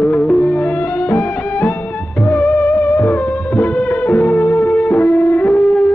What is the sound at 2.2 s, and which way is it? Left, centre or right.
Music, centre.